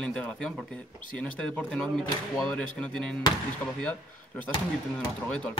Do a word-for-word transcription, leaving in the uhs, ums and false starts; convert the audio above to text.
La integración, porque si en este deporte no admites jugadores que no tienen discapacidad, lo estás convirtiendo en otro gueto al